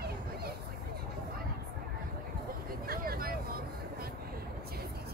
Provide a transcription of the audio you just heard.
And you hear my mom.